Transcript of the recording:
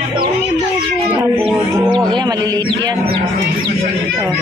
Ah, buo-buo. Kaya maliliit yan. Oh.